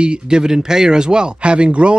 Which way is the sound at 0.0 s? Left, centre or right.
Right.